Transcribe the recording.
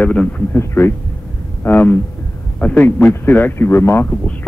Evident from history. I think we've seen actually remarkable.